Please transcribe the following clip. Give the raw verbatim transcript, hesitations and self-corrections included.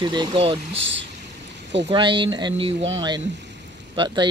To their gods for grain and new wine, but they